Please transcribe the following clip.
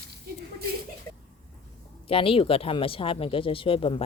การที่อยู่กับธรรมชาติมันก็จะช่วยบำบัด